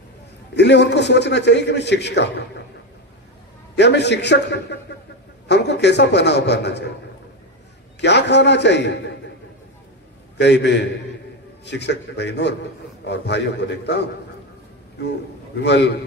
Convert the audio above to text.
इसलिए उनको सोचना चाहिए कि मैं शिक्षिका हूं या मैं शिक्षक हूं, हमको कैसा पहनावा पहनना चाहिए, क्या खाना चाहिए। कई मैं शिक्षक बहनों और भाइयों को देखता हूं कि विमल।